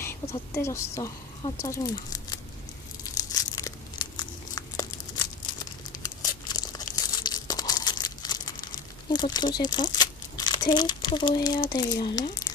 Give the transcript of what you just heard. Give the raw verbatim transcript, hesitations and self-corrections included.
이거 다 떼졌어. 아, 짜증나. 이것도 제가 테이프로 해야 되려나?